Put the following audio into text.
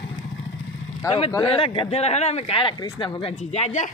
તમે ધોળા ગધેડા હેડા, અમે કાળા કૃષ્ણ ભગવાન છીએ. જા જા.